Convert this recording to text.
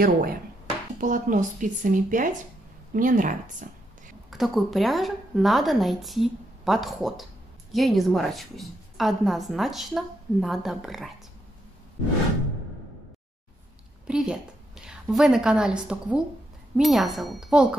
Героя. Полотно спицами 5 мне нравится. К такой пряже надо найти подход. Я и не заморачиваюсь. Однозначно надо брать. Привет! Вы на канале Stockwool. Меня зовут Волкова.